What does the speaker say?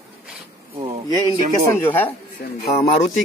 ये इंडिकेशन जो है, हाँ, मारुति।